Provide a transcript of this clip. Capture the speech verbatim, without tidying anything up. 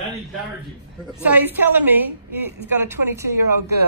Don't encourage him. So he's telling me he's got a twenty-two-year-old girl.